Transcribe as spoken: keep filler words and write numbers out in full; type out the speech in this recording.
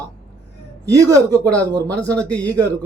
Ego இருக்கக்கூடாது. ஒரு மனுஷனுக்கு ஈகோ இருக்க.